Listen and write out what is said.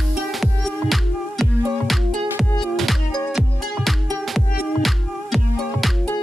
(no speech)